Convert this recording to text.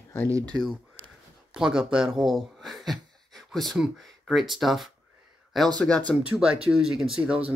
I need to plug up that hole with some great stuff. I also got some 2x2s. You can see those in